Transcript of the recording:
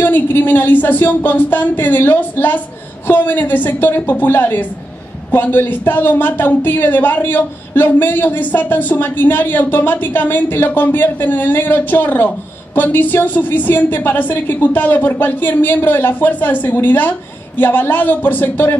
Y criminalización constante de las jóvenes de sectores populares. Cuando el Estado mata a un pibe de barrio, los medios desatan su maquinaria y automáticamente lo convierten en el negro chorro, condición suficiente para ser ejecutado por cualquier miembro de la fuerza de seguridad y avalado por sectores.